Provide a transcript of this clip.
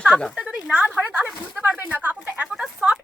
কাপড়টা যদি না ধরে তাহলে বুঝতে পারবেন না, কাপড়টা এতটা সফট।